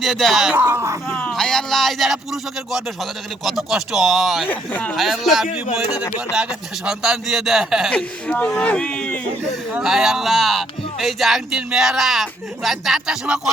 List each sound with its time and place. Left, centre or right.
0.0 s speech: centre
0.5 s speech: right
1.3 s speech: centre
4.4 s speech: centre
4.9 s speech: centre
7.9 s speech: centre
9.8 s speech: centre